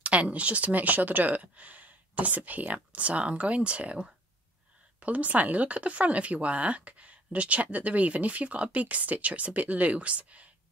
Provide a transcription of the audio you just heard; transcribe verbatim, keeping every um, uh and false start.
ends just to make sure they don't disappear. So I'm going to pull them slightly. Look at the front of your work and just check that they're even. If you've got a big stitch or it's a bit loose,